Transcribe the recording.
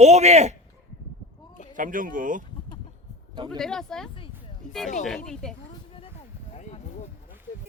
오비! 잠정구. 도로 내려왔어요? 이때 이때 이때 이때.